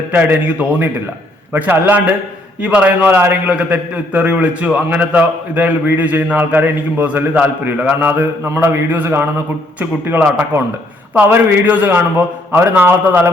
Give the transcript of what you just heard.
തെറ്റായിട്ട് എനിക്ക് തോന്നിയിട്ടില്ല. പക്ഷെ അല്ലാണ്ട് ഈ പറയുന്ന പോലെ ആരെങ്കിലുമൊക്കെ തെറി വിളിച്ചു അങ്ങനത്തെ ഇതേ വീഡിയോ ചെയ്യുന്ന ആൾക്കാരെ എനിക്കും പേഴ്സണലി താല്പര്യമില്ല. കാരണം അത് നമ്മുടെ വീഡിയോസ് കാണുന്ന കൊച്ചു കുട്ടികളടക്കമുണ്ട്. അപ്പോൾ അവർ വീഡിയോസ് കാണുമ്പോൾ അവർ നാളത്തെ തലമുറ.